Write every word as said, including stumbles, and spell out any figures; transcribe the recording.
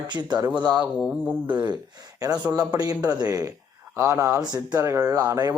காட்சி தருவதாகவும் உண்டு என சொல்லப்படுகின்றது. ஆனால் சித்தர்கள் அனைவரும்.